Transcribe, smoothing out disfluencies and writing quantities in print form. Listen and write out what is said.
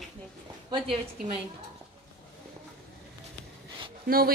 Вот, девочки мои. Новый.